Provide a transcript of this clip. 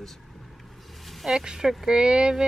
Extra gravy.